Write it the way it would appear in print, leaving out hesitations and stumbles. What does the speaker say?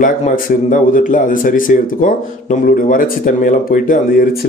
Black marks இருந்தால் உதட்டில் அதை சரி செய்யறதுக்கும், நம்மளுடைய வறட்சி தன்மையெல்லாம் போயிட்டு அந்த எரிச்சல்.